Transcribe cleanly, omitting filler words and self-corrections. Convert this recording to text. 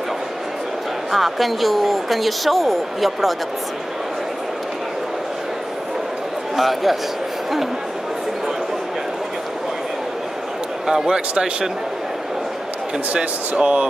Can you show your products? Yes. Our workstation consists of